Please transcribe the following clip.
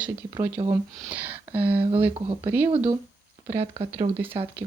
Протягом великого періоду, порядка трьох десятків.